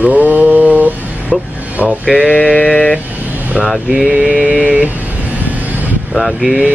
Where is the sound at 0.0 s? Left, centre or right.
Right.